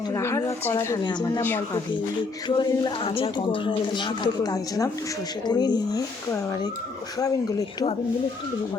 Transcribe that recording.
বন্ধুরা, কড়াতে ভেজে নিলাম অল্প তেল দিয়ে। একটুখানি আগে একটু গরম জলে সিদ্ধ করে নিয়েছিলাম, সর্ষে করে নিয়ে এবারে সোয়াবিনগুলো একটু।